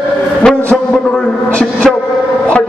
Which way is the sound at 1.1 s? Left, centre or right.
Centre.